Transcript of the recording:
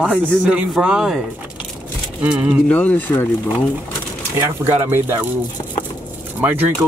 Mine's in the front. You know this already, bro. Yeah, I forgot I made that rule. My drink.